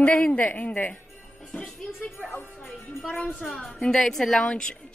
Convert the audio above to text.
Hindi, hindi, hindi. It just feels like we're outside. Yung parang sa... Hindi, it's a lounge.